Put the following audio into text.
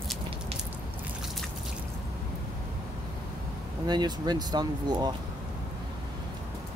And then just rinse down with water.